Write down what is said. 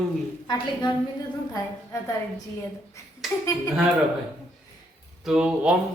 આટલી ગરમી તો શું થાય અત્યારે જઈએ તો? ના રે ભાઈ, તો ઓમ.